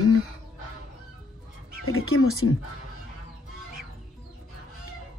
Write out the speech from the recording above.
Pega aqui, mocinho.